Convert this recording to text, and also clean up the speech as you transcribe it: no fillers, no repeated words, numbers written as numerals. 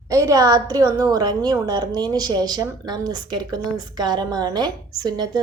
ഈ രാത്രി ഒന്ന് ഉറങ്ങി ഉണർന്നതിന് ശേഷം നാം നിസ്കരിക്കുന്ന നിസ്കാരമാണ് സുന്നത്ത്.